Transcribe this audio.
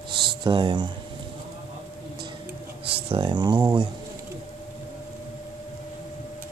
Ставим новый.